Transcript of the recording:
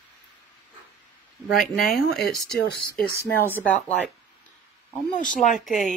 Right now, it smells about like, almost like a